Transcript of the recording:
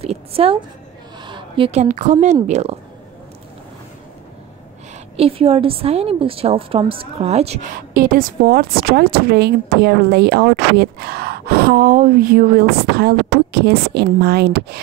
Itself? You can comment below. If you are designing bookshelf from scratch, it is worth structuring their layout with how you will style the bookcase in mind.